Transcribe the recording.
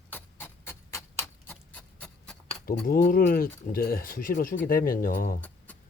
또 물을 이제 수시로 주게 되면요.